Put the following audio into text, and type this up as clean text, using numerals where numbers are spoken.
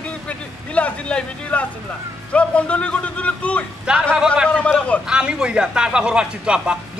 বেটি ইলা আছিল না, বেটি ইলা আছিল না। সব কন্ট্রোলি করে দিলে তুই। তার পাপর প্রায়শ্চিত্ত আমি বইরা, তার পাপর প্রায়শ্চিত্ত আব্বা।